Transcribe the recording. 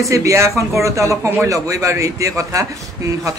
বিয়া এখন কৰোঁতে অলপ সময় ল'বই বাৰু, এইটোৱে কথা।